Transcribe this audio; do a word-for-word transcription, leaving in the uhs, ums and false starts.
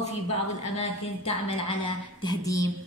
وفي بعض الأماكن تعمل على تهديم.